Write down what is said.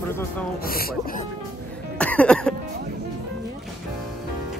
Пришлось самому покупать.